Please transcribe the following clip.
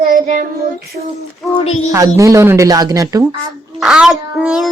చూపుడి. అగ్నిలో నుండి లాగినట్టు. అగ్ని.